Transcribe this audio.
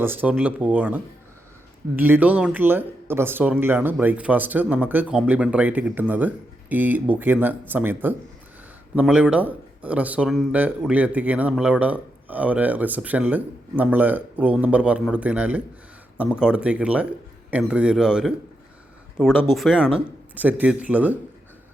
റെസ്റ്റോറൻറ്റിൽ പോവുകയാണ്. ലിഡോ എന്ന് പറഞ്ഞിട്ടുള്ള റെസ്റ്റോറൻറ്റിലാണ് ബ്രേക്ക്ഫാസ്റ്റ് നമുക്ക് കോംപ്ലിമെന്ററി ആയിട്ട് കിട്ടുന്നത് ഈ ബുക്ക് ചെയ്യുന്ന സമയത്ത്. നമ്മളിവിടെ റെസ്റ്റോറൻറ്റിന്റെ ഉള്ളിൽ എത്തിക്കഴിഞ്ഞാൽ നമ്മളവിടെ അവരെ റിസപ്ഷനിൽ നമ്മൾ റൂം നമ്പർ പറഞ്ഞു കൊടുത്തു കഴിഞ്ഞാൽ നമുക്ക് അവിടത്തേക്കുള്ള എൻട്രി തരും അവർ. അപ്പോൾ ഇവിടെ ബുഫേ ആണ് സെറ്റ് ചെയ്തിട്ടുള്ളത്.